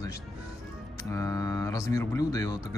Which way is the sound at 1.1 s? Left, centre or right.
Centre.